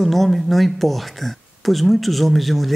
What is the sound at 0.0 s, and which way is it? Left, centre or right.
Speech, centre.